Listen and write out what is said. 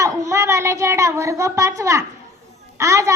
उमा बालाजी आडा, वर्ग पाचवा. आज.